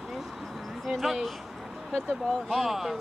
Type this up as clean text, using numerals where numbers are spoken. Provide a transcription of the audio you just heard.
And they put the ball in like they